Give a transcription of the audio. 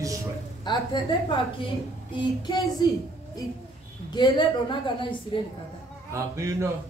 Israel. Ate 'depa ki i kezi i gele 'do nagana Israeli kata. Amina.